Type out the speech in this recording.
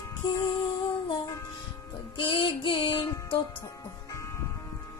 Pigilan pagiging totoo.